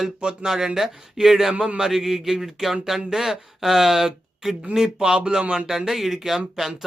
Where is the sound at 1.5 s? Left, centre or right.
Right.